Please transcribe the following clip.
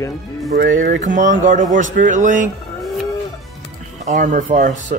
Bravery, come on, Gardevoir Spirit Link. Armor Far.